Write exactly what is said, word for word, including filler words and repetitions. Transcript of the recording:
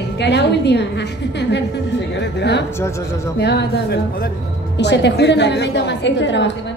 La última. Si querés, tirá. ¿No? Yo, yo, yo, yo. Me va a matar, ¿no? Y yo te juro no me meto más en tu trabajo.